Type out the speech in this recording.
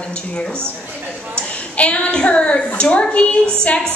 Than 2 years. And her dorky, sexy.